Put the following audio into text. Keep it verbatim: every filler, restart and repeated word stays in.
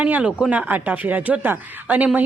લોકોના આટાફેરા જોતા અને.